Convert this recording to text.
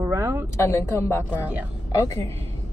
Around and then come back round. Yeah. Okay.